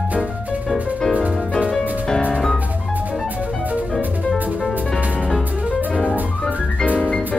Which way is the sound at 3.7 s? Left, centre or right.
Right.